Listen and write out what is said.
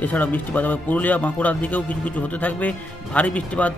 এছাড়াও বৃষ্টিপাত হবে পুরুলিয়া, বাঁকুড়ার দিকেও কিছু কিছু হতে থাকবে। ভারী বৃষ্টিপাত।